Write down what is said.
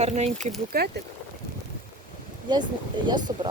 Гарненький букетик я собрала.